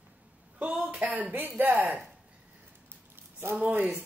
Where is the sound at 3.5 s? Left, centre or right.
Right.